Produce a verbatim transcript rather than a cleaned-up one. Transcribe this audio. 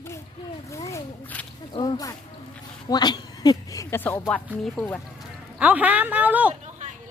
เออ ห่วย กระสอบวัดมีผู้อะ เอาห้ามเอาลูก